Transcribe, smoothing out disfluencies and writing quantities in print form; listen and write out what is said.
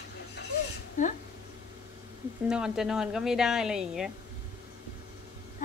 ฮะ นอนจะนอนก็ไม่ได้อะไรอย่างเงี้ย